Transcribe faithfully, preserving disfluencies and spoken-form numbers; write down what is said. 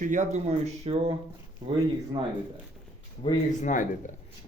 Я думаю, що ви їх знайдете. Ви їх знайдете.